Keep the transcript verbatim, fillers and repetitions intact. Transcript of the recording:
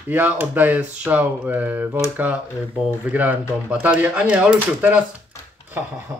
Ja oddaję strzał e, Wolka, e, bo wygrałem tą batalię. A nie, Olusiu, teraz... Ha, ha, ha.